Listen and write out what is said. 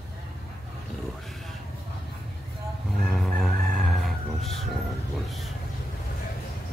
Bolso, bolso.